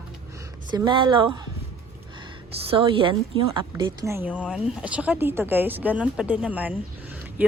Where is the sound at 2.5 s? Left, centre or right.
Centre.